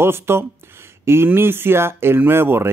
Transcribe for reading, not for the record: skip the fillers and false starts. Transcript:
Agosto inicia el nuevo